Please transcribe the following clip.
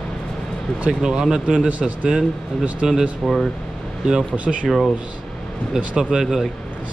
Take note, I'm not doing this as thin. I'm just doing this for, you know, for sushi rolls. The stuff that like.